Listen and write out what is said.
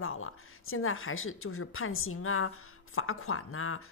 道了。现在还是就是判刑啊、罚款呐。